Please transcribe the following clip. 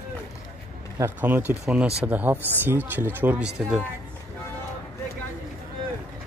Рақами телефон 907 30 44 22.